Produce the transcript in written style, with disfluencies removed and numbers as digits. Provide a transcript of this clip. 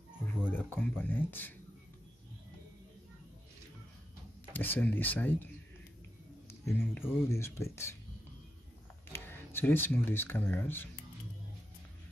Of all the components. The same this side, removed all these plates. So let's move these cameras.